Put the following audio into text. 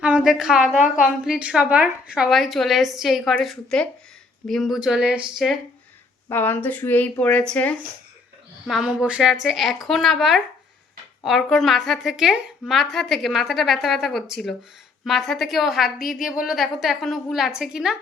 আমাদের খাওয়া দাওয়া কমপ্লিট সবার, সবাই চলে এসছে এই ঘরে শুতে। ভিম্বু চলে এসছে, বাবান তো শুয়েই পড়েছে, মামু বসে আছে। এখন আবার অর্কর মাথাটা ব্যথা ব্যথা করছিল, মাথা থেকে ও হাত দিয়ে দিয়ে বললো দেখো তো এখনো হুল আছে কি না।